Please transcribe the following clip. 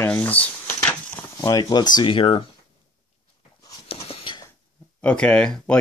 Like, let's see here. Okay, like